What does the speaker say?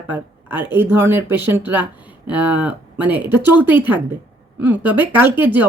আর এই ধরনের পেশেন্টরা মানে এটা চলতেই থাকবে। তবে কালকের যে